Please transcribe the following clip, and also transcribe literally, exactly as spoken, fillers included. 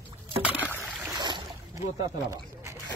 Svuotata la vasca.